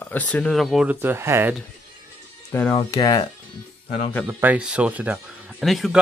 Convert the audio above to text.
As soon as I've ordered the head, then I'll get the base sorted out. And if you